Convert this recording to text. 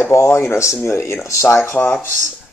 Eyeball, you know, simulate, you know, Cyclops.